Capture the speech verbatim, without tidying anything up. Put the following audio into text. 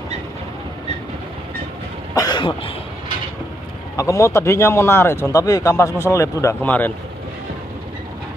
Aku mau tadinya mau narik John, tapi kampasku selip sudah kemarin.